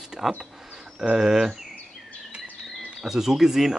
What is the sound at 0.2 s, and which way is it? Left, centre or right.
Speech, centre.